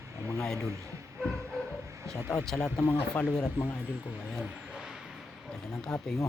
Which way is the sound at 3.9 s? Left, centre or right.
Right.